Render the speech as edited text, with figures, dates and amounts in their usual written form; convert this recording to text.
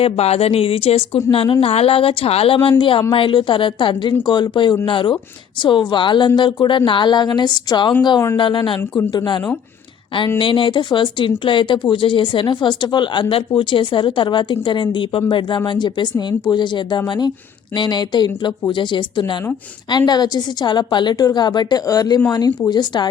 బాధని ఇది చేసుకుంటున్నాను. నాలాగా చాలామంది అమ్మాయిలు తన తండ్రిని కోల్పోయి ఉన్నారు. సో వాళ్ళందరూ కూడా నాలాగానే స్ట్రాంగ్గా ఉండాలని అనుకుంటున్నాను. అండ్ నేనైతే ఫస్ట్ ఇంట్లో అయితే పూజ చేశాను. First of all అందరు పూజ చేశారు. తర్వాత ఇంకా నేను దీపం పెడదామని చెప్పేసి నేను పూజ చేద్దామని నేనైతే ఇంట్లో పూజ చేస్తున్నాను. అండ్ అది వచ్చేసి చాలా పల్లెటూరు కాబట్టి ఎర్లీ మార్నింగ్ పూజ స్టార్ట్.